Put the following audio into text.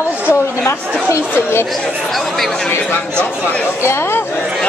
I was drawing the masterpiece of you. Yeah.